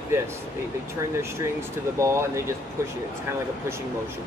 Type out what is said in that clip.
This. They turn their strings to the ball and they just push it. It's kind of like a pushing motion.